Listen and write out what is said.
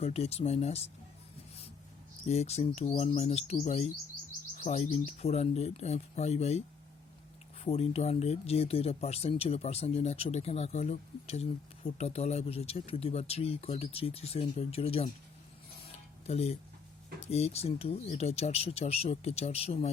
To x minus x into 1 minus 2 by 5 into 400, 5 by 4 into 100। যেহেতু এটা percent ছিল, percent জন্য 100টা এখানে রাখা হলো, সেজন্য ফোরটা তলায় বসেছে। To the power 3 equal to 33750 জন। তাহলে এক্স ইন্টু এটা 400, 400 কে 400।